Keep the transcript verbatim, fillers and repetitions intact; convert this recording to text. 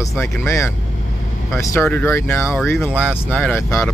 Was thinking, man, if I started right now, or even last night, I thought